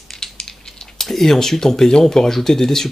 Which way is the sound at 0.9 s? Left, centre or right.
Centre.